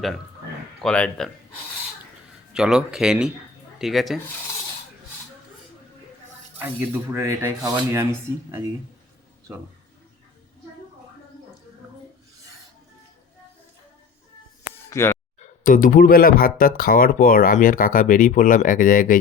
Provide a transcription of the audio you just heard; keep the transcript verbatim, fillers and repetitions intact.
ডাল, কলাইয়ের ডাল। চলো খেয়ে নিই, ঠিক আছে। আজকে দুপুরের এটাই খাবার, নিরামিষই আজকে। চলো। তো দুপুরবেলা ভাত টাত খাওয়ার পর আমি আর কাকা বেরিয়ে পড়লাম এক জায়গায়।